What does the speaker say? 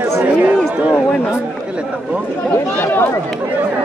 Sí, estuvo bueno. ¿Qué le tapó?